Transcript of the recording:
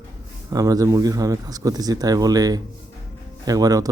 আমরা যে মুরগির ফার্মে কাজ করতেছি তাই বলে একবারে অত।